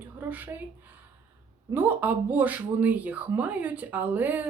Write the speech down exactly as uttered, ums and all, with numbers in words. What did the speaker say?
Грошей. Ну, або ж вони їх мають, але